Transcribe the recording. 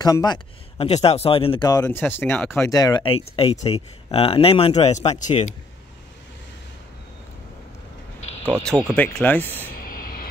Come back. I'm just outside in the garden testing out a Kydera 880. Name Andreas, back to you. Got to talk a bit close.